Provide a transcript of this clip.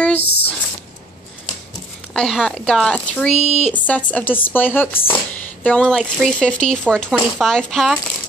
I got 3 sets of display hooks. They're only like $3.50 for a 25 pack.